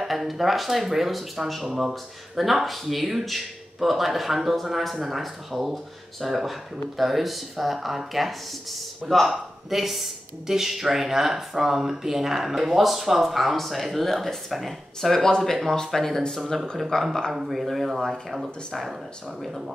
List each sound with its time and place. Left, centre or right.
0.1 s speech: centre
16.9 s speech: centre
17.3 s speech: centre